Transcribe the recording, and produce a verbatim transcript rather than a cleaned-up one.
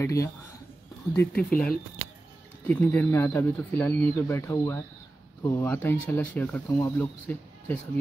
बैठ गया। तो देखते फ़िलहाल कितनी देर में आता है। अभी तो फ़िलहाल यहीं पे बैठा हुआ है, तो आता है इंशाल्लाह, शेयर करता हूँ आप लोगों से जैसा भी।